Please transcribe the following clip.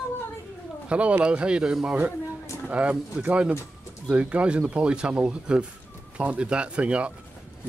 Hello, hello, how you doing, Margaret? The guys in the polytunnel have planted that thing up.